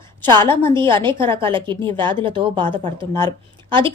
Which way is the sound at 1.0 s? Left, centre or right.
Centre.